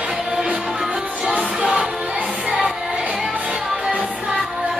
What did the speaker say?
Just don't listen. It's got a smile.